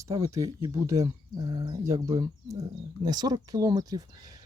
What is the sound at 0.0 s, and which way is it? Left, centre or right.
Speech, centre.